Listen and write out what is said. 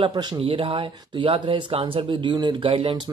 अगला प्रश्न ये रहा है, तो याद रहे इसका आंसर भी ड्यू गाइडलाइंस में।